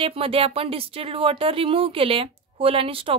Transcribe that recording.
स्टेपमध्ये आपण distilled water remove केले whole आणि स्टॉप.